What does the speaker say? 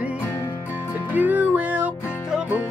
And you will become a